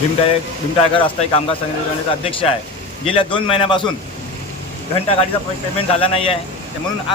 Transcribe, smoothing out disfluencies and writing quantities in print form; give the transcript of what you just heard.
Bhim tiger अस्थायी कामगार संघटनेचा अध्यक्ष आहे. गेल्या 2 महिन्यापासून घंटागाडीचा पेमेंट झाला नाही आहे, म्हणून.